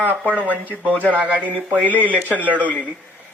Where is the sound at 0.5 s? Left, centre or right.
Right.